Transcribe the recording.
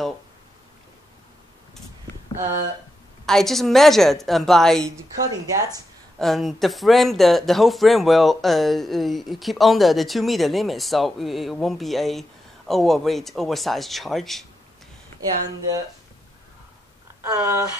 I just measured by cutting that, and the whole frame will keep under the 2 meter limit, so it won't be a overweight, oversized charge. And.